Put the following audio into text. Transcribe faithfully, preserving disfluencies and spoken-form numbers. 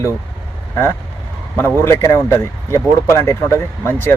ఇల్లు, ఆ? మన ఊరు లెక్కనే ఉంటుంది. ఇక బోడుప్పల్ అంటే ఎట్లుంటుంది? మంచిగా.